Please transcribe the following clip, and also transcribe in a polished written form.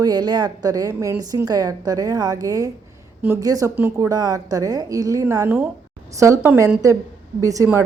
ಎಲೆ ಹಾಕ್ತಾರೆ, ಮೆಣಸಿನ್ಕಾಯಿ ಹಾಕ್ತಾರೆ, ಹಾಗೆ ನುಗ್ಗೆ ಸೊಪ್ಪನ್ನು ಕೂಡ ಹಾಕ್ತಾರೆ. ಇಲ್ಲಿ ನಾನು ಸ್ವಲ್ಪ ಮೆಂತೆ ಬಿಸಿ.